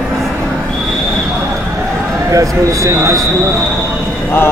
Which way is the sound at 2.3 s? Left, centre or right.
Right.